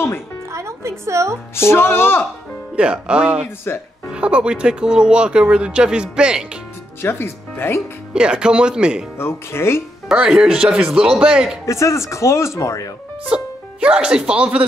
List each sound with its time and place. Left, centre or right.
0.5 s music: right
1.5 s music: left
2.7 s speech: centre
3.4 s music: left
4.1 s speech: centre
7.0 s speech: left
8.1 s speech: centre
9.2 s speech: left
10.1 s speech: centre
11.6 s speech: left
13.3 s speech: centre